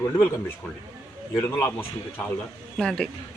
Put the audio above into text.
2000కి అమ్మేసుకోండి. 700 లాభం వస్తుంది, చాలదా? అది.